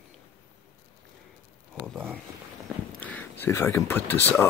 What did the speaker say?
Hold on. See if I can put this up.